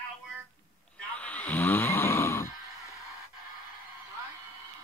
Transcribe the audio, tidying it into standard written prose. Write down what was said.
Our nominee.